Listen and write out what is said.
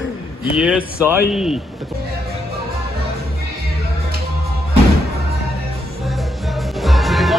Yes, I.